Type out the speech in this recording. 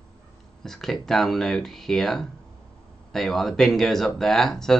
Let's click download here. There you are, the bin goes up there. So